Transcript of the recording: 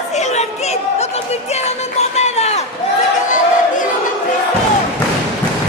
Silver King lo convirtieron en moneda. Se quedó tendido en el piso.